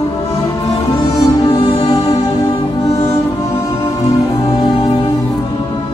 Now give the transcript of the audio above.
(no speech)